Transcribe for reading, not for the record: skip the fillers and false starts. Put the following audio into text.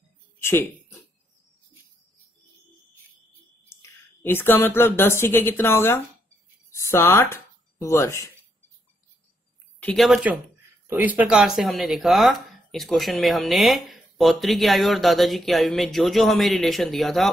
6। इसका मतलब 10 छिके कितना हो गया? 60 वर्ष। ठीक है बच्चों, तो इस प्रकार से हमने देखा इस क्वेश्चन में हमने पौत्री की आयु और दादाजी की आयु में जो जो हमें रिलेशन दिया था।